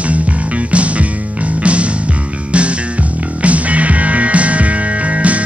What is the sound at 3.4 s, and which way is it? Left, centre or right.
Music, right.